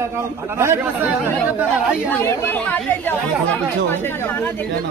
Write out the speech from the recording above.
थोड़ा पीछे हो।